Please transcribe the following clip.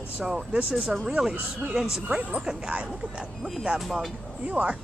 So this is a really sweet, and it's a great looking guy. Look at that. Look at that mug. You are.